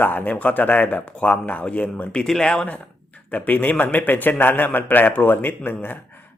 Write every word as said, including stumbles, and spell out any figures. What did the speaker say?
านเนี่ยมันก็จะได้แบบความหนาวเย็นเหมือนปีที่แล้วนะแต่ปีนี้มันไม่เป็นเช่นนั้นนะมันแปรปรวนนิดนึงฮะ